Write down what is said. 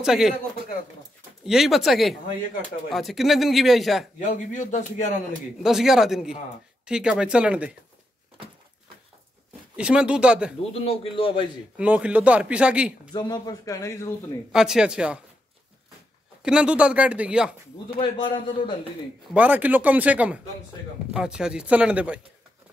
बच्चा के? यही बच्चा के? हाँ, ये काटा भाई। अच्छा, कितने दिन की ब्याई है? ये होगी भी 10-11 दिन की। 10-11 दिन की। हाँ। ठीक है भाई, चलन दे। इसमें दूध आद? दूध 9 किलो है भाई जी। 9 किलो धार पिसा की? जमा पर कहने की जरूरत नहीं। अच्छा, कितना दूध आद काट देगी या? दूध भाई 12 तो डंदी नहीं। 12 किलो कम से कम। कम से कम। अच्छा जी, चलन दे भाई।